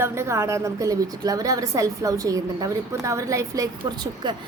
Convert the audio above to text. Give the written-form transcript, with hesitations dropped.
ലവിന്റെ കാർഡാണ് നമുക്ക് ലഭിച്ചിട്ടുള്ളത്. അവർ അവരെ സെൽഫ് ലവ് ചെയ്യുന്നുണ്ട്. അവരിപ്പം അവരുടെ ലൈഫിലേക്ക് കുറച്ചൊക്കെ.